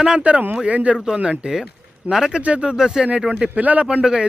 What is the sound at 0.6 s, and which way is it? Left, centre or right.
Speech, right.